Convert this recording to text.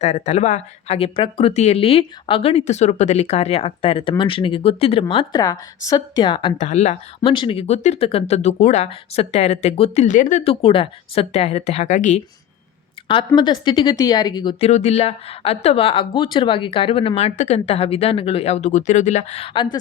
ಇರುತ್ತಲ್ವಾ? ಹಾಗೆ ಪ್ರಕೃತಿಯಲ್ಲಿ ಅಗಣಿತ ಸ್ವರೂಪದಲ್ಲಿ ಕಾರ್ಯ ಆಗ್ತಾ ಇರುತ್ತೆ. ಮನುಷ್ಯನಿಗೆ ಗೊತ್ತಿದ್ರೆ ಮಾತ್ರ ಸತ್ಯ ಅಂತ ಅಲ್ಲ, ಮನುಷ್ಯನಿಗೆ ಗೊತ್ತಿರ್ತಕ್ಕಂಥದ್ದು ಕೂಡ ಸತ್ಯ ಇರುತ್ತೆ, ಗೊತ್ತಿಲ್ಲದೆ ಇರೋದದ್ದು ಕೂಡ ಸತ್ಯ ಇರುತ್ತೆ. ಹಾಗಾಗಿ ಆತ್ಮದ ಸ್ಥಿತಿಗತಿ ಯಾರಿಗೆ ಗೊತ್ತಿರೋದಿಲ್ಲ ಅಥವಾ ಅಗೋಚರವಾಗಿ ಕಾರ್ಯವನ್ನು ಮಾಡ್ತಕ್ಕಂತಹ ವಿಧಾನಗಳು ಯಾವುದು ಗೊತ್ತಿರೋದಿಲ್ಲ ಅಂತ.